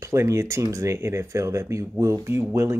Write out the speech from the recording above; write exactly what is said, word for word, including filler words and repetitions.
Plenty of teams in the N F L that be, will be willing.